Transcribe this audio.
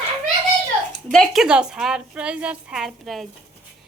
দেখে যাও, সারপ্রাইজ আর সারপ্রাইজ।